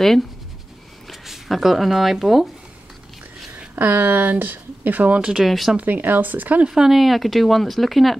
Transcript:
In. I've got an eyeball, and if I want to do something else that's kind of funny, I could do one that's looking at